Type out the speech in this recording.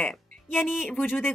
یعنی وجود.